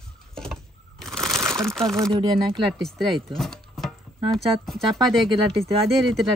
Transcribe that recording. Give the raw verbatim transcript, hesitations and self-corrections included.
ಸ್ವಲ್ಪ ಗೋಧಿ ಹುಡಿಯನ್ನು ಹಾಕಿ ಲಟ್ಟಿಸಿದ್ರೆ ಆಯಿತು. ನಾವು ಚ ಚಪಾತಿ ಹೇಗೆ ಲಟ್ಟಿಸ್ತೇವೆ ಅದೇ ರೀತಿ.